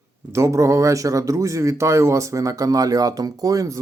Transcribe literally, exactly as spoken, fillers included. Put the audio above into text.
Доброго вечора, друзі! Вітаю вас! Ви на каналі Atom Coin.